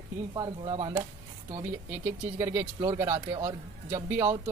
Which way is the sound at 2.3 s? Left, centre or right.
Centre.